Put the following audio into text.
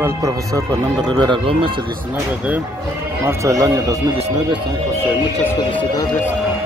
Al profesor Fernando Rivera Gómez, el 19 de marzo del año 2019, San José. Muchas felicidades.